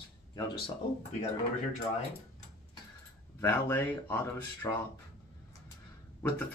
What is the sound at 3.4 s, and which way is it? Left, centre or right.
Speech, centre.